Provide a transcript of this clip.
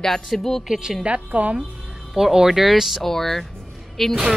www.cebukitchen.com for orders or inquiries.